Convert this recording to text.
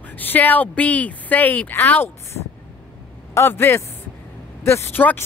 shall be saved out of this destruction.